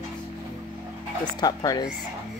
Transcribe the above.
This top part is.